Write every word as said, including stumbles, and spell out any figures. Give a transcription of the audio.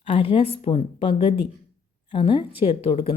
അര സ്പൂൺ പകുതി ആണ് ചേർത്ത് കൊടുക്കുന്നത്.